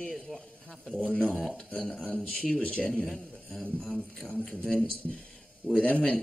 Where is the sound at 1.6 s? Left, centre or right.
Left.